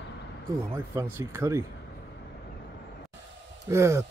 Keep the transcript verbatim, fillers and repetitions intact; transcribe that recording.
Oh, I might fancy curry. Yeah,